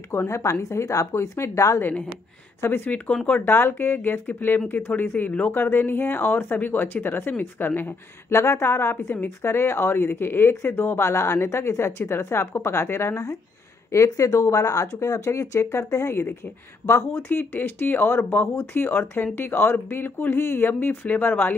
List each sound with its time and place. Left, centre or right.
0.1 s speech: left
2.6 s speech: left
8.3 s speech: left
13.9 s speech: left